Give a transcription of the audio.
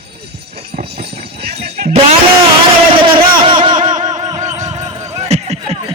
డ్రాలో ఆరవ జతగా.